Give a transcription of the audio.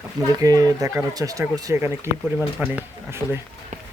আপনাদেরকে দেখানোর চেষ্টা করছি এখানে কি পরিমাণ পানি আসলে।